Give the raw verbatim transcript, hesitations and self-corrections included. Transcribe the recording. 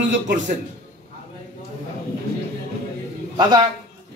করছেন। দাদা।